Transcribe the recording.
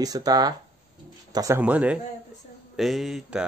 Isso tá se arrumando, né? É, tá se arrumando. Eita.